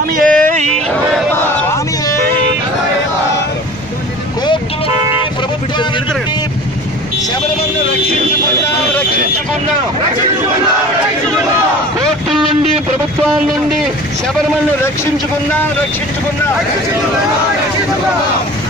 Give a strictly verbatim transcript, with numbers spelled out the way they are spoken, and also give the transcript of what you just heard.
స్వామియే స్వామియే. కోర్టుల నుండి, ప్రభుత్వాల నుండి శబరిమలను రక్షించుకుందాం, రక్షించుకుందాం. కోర్టుల నుండి, ప్రభుత్వాల నుండి శబరిమలను రక్షించుకుందాం, రక్షించుకుందాం.